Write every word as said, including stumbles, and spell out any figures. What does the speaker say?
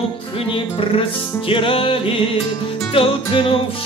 Не простирали, толкнув.